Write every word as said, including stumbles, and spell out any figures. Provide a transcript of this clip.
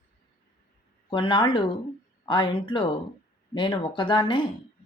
కొన్నాళ్ళు ఆ ఇంట్లో నేను ఒక్కదాన్నే.